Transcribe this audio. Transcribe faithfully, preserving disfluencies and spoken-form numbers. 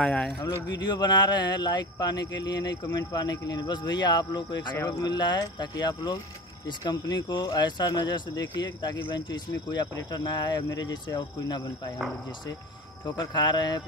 आए। हम लोग वीडियो बना रहे हैं लाइक पाने के लिए नहीं, कमेंट पाने के लिए नहीं, बस भैया आप लोग को एक सबक मिल रहा है ताकि आप लोग इस कंपनी को ऐसा नज़र से देखिए ताकि बेंचो इसमें कोई ऑपरेटर ना आए मेरे जैसे और कोई ना बन पाए। हम लोग जैसे ठोकर खा रहे हैं।